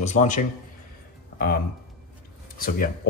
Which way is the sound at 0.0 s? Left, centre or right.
Left.